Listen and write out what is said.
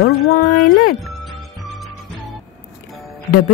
Violet.